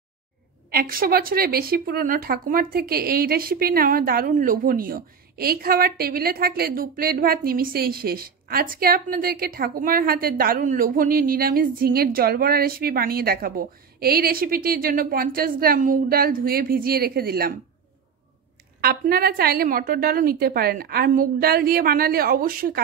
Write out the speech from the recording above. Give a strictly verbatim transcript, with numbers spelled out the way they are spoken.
একশো বছরের বেশি পুরনো ঠাকুমার থেকে এই রেসিপি নেওয়া দারুণ লোভনীয়। এই খাবার টেবিলে থাকলে দু প্লেট ভাত নিমিষেই শেষ। আজকে আপনাদেরকে ঠাকুমার হাতে দারুণ লোভনীয় নিরামিষ ঝিঙের জলবড়া রেসিপি বানিয়ে দেখাবো। এই রেসিপিটির জন্য পঞ্চাশ গ্রাম মুগ ডাল ধুয়ে ভিজিয়ে রেখে দিলাম। আপনারা চাইলে মটর ডালও নিতে পারেন, আর মুগ ডাল দিয়ে বানালে অবশ্যই।